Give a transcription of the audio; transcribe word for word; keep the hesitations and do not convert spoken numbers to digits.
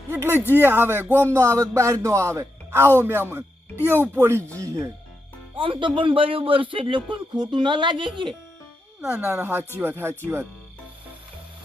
એટલે જે આવે, ગોમનો આવે કે બહારનો આવે, આવો મહેમાન, ટેવ પડી ગઈ છે. આમ તો પણ બરોબર છે, એટલે કોઈ ખોટું ના લાગે કે. ના ના ના, સાચી વાત, સાચી વાત.